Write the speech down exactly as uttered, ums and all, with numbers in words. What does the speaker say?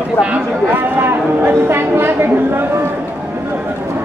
Kurang.